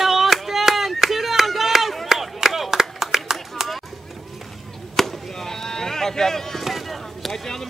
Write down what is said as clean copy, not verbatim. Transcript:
Austin! Two down, guys! Right down the